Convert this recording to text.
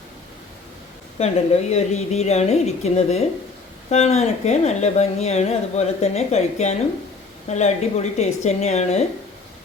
കണ്ടല്ലോ, ഈ ഒരു രീതിയിലാണ് ഇരിക്കുന്നത്. കാണാനൊക്കെ നല്ല ഭംഗിയാണ്. അതുപോലെ തന്നെ കഴിക്കാനും നല്ല അടിപൊളി ടേസ്റ്റ് തന്നെയാണ്.